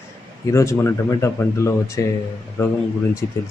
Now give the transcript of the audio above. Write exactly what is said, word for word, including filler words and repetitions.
ఈరోజు మన టమాటా పంటలో వచ్చే రోగం గురించి తెలుసు.